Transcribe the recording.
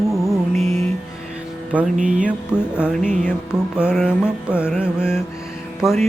ஓனி பணியப்பு அணியப்பு பரம பரவ.